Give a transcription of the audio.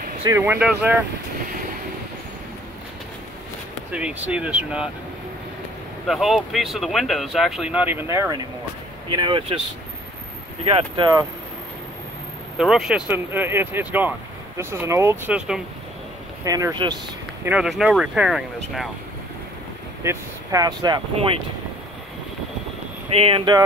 See the windows there? See if you can see this or not. The whole piece of the window is actually not even there anymore. You know, it's just, you got the roof system, it's gone. This is an old system, and there's just, you know, there's no repairing this now. It's past that point. And